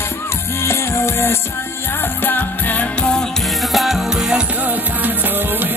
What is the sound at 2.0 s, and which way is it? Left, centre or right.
Music, left.